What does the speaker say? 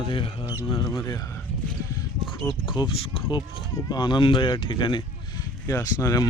नर्मदे हर, नर्मदे हर. खूप खूप खूप खूप आनंद या ठिकाणी या असणाऱ्या.